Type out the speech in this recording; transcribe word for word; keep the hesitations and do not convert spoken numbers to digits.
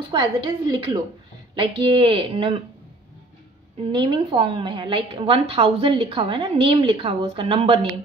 उसको as it is लिख लो। Like ये नेमिंग फॉर्म में है, like one thousand लिखा हुआ है ना, नेम लिखा हुआ है उसका, नंबर नेम।